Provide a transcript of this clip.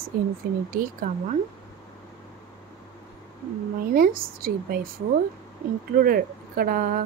Infinity comma -3/4 included. ఇక్కడ.